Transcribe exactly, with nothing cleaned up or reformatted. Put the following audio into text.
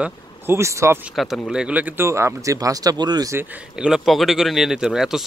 খুবই সফট কাতানগুলো, এগুলো কিন্তু যে ভাঁজটা পড়ে রয়েছে এগুলো পকেটে করে নিয়ে নিতে পারবেন, এত।